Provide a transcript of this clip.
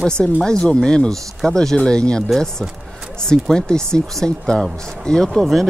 Vai ser mais ou menos, cada geleinha dessa, 55 centavos. E eu tô vendo